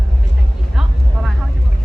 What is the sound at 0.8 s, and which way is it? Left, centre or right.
Vehicle, centre.